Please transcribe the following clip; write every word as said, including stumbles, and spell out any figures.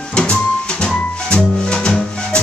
(no speech)